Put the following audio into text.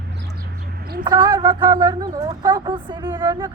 İntihar vakalarının ortaokul seviyelerine